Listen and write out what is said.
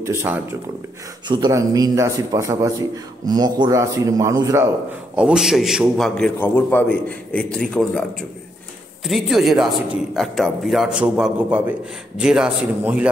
সাহায্য করবে। সুতরাং মীন রাশির পাশাপাশি মকর রাশির মানুষরাও অবশ্যই সৌভাগ্যের খবর পাবে এই ত্রিকোণ রাজযোগে। তৃতীয় যে রাশিটি একটা বিরাট সৌভাগ্য পাবে, যে রাশির মহিলা।